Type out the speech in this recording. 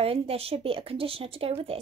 There should be a conditioner to go with this.